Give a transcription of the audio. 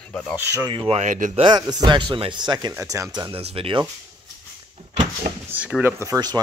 But I'll show you why I did that. This is actually my second attempt on this video. Screwed up the first one.